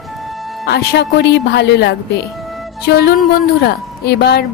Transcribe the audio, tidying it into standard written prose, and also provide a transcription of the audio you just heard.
আশা করি ভালো লাগবে। চলুন বন্ধুরা, এবার।